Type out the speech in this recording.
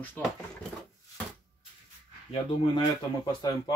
Ну что, я думаю, на этом мы поставим паузу.